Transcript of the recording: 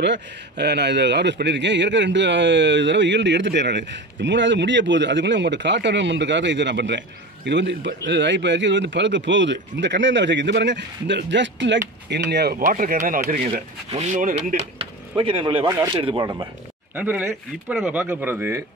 நான் இதை ஹார்வெஸ்ட் பண்ணியிருக்கேன். ஏற்கனவே 2 தடவை ஈல்டு எடுத்துட்டேன் நான். மூணாவது முடிய போகுது. அதுக்குள்ளே உங்கள்கிட்ட காட்டணுன்றக்காக இதை நான் பண்ணுறேன். இது வந்து இப்போ ரைப் ஆயிடுச்சு. இது வந்து பழுக்க போகுது. இந்த கண்ணை தான் வச்சிருக்கேன். இந்த பாருங்கள், இந்த just like in water கேனை நான் வச்சிருக்கேன். இதை 1 1 2. ஓகே நண்பர்களே, வாங்க அடுத்து எடுத்து போகலாம் நம்ம. நண்பர்களே, இப்போ நம்ம பார்க்க போகிறது